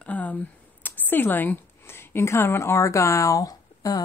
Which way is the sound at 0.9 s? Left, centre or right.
Left.